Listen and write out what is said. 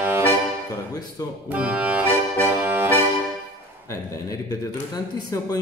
Ancora questo, 1. Ebbene, ripetetelo tantissimo, poi.